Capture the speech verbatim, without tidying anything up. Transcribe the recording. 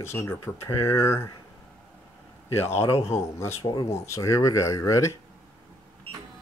It's under prepare. Yeah, auto home. That's what we want. So here we go. You ready?